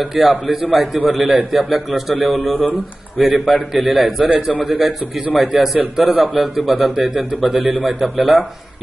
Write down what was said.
की आपली जी माहिती भरलेली आहे ती आपल्या क्लस्टर लेवलवरून व्हेरीफाईड केलेली आहे. जर याच्यामध्ये काही चुकीची माहिती असेल तरच आपल्याला ती बदलता येते आणि ती बदललेली माहिती आपल्याला.